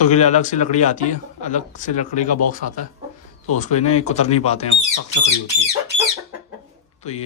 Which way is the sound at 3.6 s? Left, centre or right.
Centre.